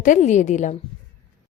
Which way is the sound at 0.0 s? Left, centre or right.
Left.